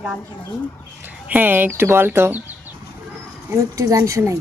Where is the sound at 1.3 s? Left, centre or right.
Right.